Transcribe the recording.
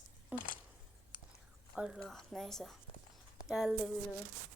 Allah, neyse. Geldi.